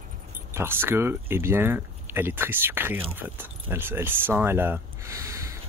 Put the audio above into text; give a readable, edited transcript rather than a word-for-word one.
Parce que, eh bien, elle est très sucrée en fait. Elle sent, elle a.